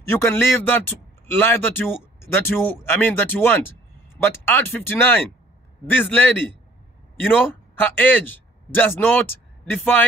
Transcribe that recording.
You can live that life that you want. But at 59, this lady, you know, her age does not define.